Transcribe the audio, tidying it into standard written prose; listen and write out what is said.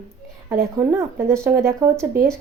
আর এখন না আপনাদের সঙ্গে দেখা হচ্ছে বেশ।